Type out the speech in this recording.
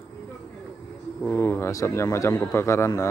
Asapnya macam kebakaran.